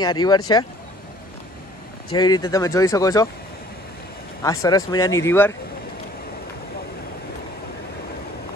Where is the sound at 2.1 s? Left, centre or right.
Centre.